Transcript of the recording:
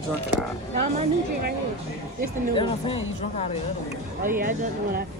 Drunk it out. No, my new drink right here. It's the new one. That's what I'm saying. You drunk out of the other one. Oh yeah, I drank the one I.